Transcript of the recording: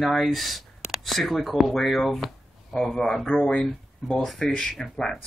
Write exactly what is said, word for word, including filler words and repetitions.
Nice cyclical way of, of uh, growing both fish and plants.